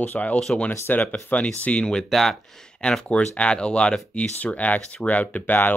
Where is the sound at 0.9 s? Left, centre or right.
Left.